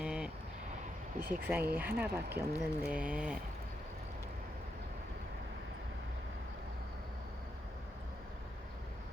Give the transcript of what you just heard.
이 색상이 하나밖에 없는데.